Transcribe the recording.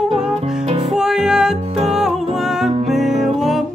Foi à toa, meu amor.